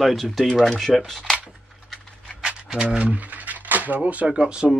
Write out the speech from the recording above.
Loads of DRAM chips. I've also got some